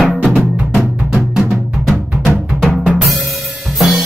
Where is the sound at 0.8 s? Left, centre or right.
Centre.